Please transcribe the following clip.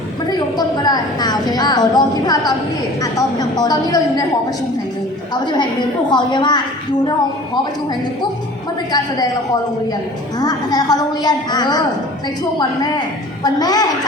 มัธยมต้นก็ได้ โอเคมัธยมต้น ลองคิดภาพตามพี่ อ่ะต้นมัธยมต้น ตอนนี้เราอยู่ในหอประชุมแห่งหนึ่ง เอาไปที่แห่งหนึ่งผู้ปกครองเยอะมาก อยู่ในหอประชุมแห่งหนึ่งปุ๊บมันเป็นการแสดงละครโรงเรียน แต่ละครโรงเรียน เออ ในช่วงวันแม่ วันแม่แห่ง